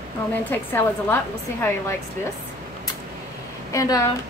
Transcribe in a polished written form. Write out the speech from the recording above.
My old man takes salads a lot. We'll see how he likes this. And